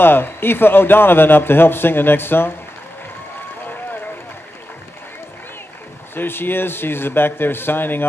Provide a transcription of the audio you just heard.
Aoife O'Donovan up to help sing the next song. There she is. She's back there signing